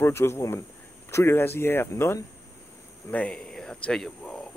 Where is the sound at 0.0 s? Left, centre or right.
Left.